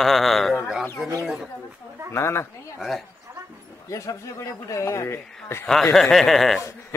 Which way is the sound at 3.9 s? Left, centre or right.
Left.